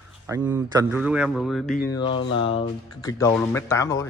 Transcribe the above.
Anh Trần cho chúng em đi là kịch đầu là 1m8 thôi.